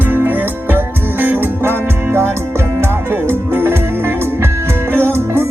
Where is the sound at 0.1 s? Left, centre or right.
Right.